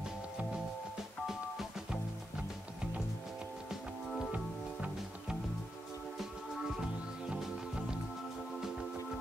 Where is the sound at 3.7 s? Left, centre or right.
Centre.